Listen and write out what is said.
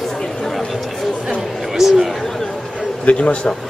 できました。